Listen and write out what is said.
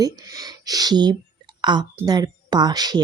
শিব আপনার পাশে।